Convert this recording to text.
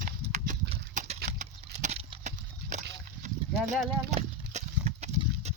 લે લે લે લે.